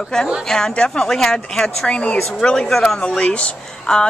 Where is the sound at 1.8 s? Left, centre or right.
Left.